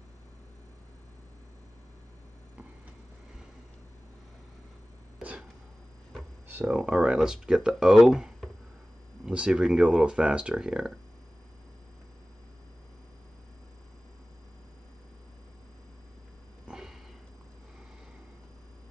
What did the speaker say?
So, all right, let's get the O. Let's see if we can go a little faster here.